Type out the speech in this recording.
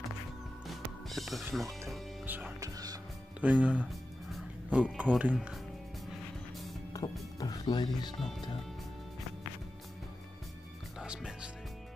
They're both knocked out, so I'm just doing a little recording. Got both ladies knocked out. Last man standing.